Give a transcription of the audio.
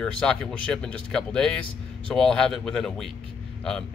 Your socket will ship in just a couple days, so I'll have it within a week.